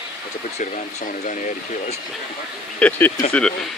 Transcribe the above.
That's a big set of arms for someone who's only 80 kilos. Isn't it?